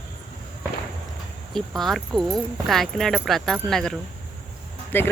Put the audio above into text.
ఈ పార్కు కాకినాడ ప్రతాప్ నగర్ దగ్గర.